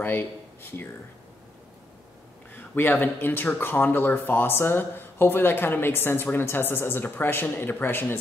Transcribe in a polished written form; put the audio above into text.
Right here. We have an intercondylar fossa. Hopefully that kind of makes sense. We're going to test this as a depression. A depression is